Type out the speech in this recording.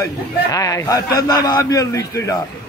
Ai, ai. Até na minha lista já.